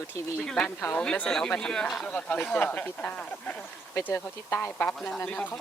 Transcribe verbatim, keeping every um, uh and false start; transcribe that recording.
ทีวีบ้านเขาแล้วเสร็จแล้วไปทำข่าวไปเจอเขาที่ใต้ ไปเจอเขาที่ใต้ปั๊บนั่นนะเขา